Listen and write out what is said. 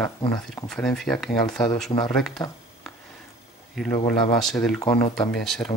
Una circunferencia que en alzado es una recta, y luego la base del cono también será